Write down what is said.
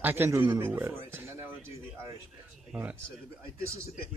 I can't remember where. Before it, and then I will do the Irish bit. Okay, All right. So this is the bit.